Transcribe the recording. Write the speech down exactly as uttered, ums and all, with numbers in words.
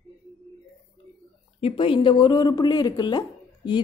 இப்போ இந்த ஒரு ஒரு புள்ளி இருக்குல்ல.